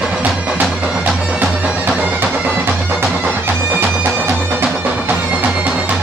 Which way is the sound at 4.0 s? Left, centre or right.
Right.